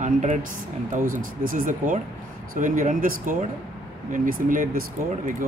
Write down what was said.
Hundreds and thousands. This is the code. So when we run this code, when we simulate this code, we go.